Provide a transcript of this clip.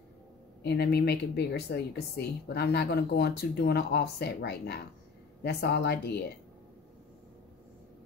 And let me make it bigger so you can see. But I'm not going to go into doing an offset right now. That's all I did.